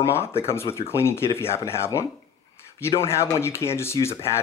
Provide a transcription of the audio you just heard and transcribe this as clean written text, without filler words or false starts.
Mop that comes with your cleaning kit if you happen to have one. If you don't have one, you can just use a pad.